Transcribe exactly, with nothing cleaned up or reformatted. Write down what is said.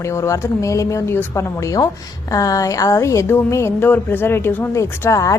முடியும். ஒரு வாரத்துக்கு மேலேயுமே வந்து யூஸ் பண்ண முடியும். அதாவது எதுவுமே எந்த ஒரு ப்ரிசர்வேட்டிவ்ஸும் வந்து எக்ஸ்ட்ரா ஆட்.